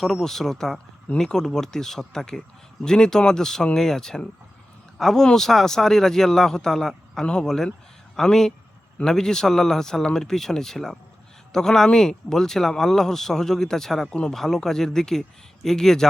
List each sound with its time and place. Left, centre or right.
0.0 s speech: centre